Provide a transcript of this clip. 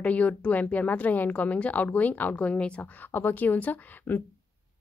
यो 2 ampere मात्र यहाँ incoming छ, आउटगोइङ आउटगोइङ नै छ। अब के हुन्छ?